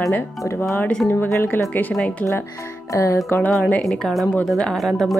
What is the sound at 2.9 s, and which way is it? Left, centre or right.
Music, left.